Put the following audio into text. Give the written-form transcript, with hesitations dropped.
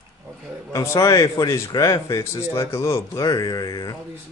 Okay, well, I'm sorry for these graphics. It's like a little blurry right here.